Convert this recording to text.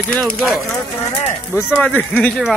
रुक जाओ। गुस्सा मत नहीं।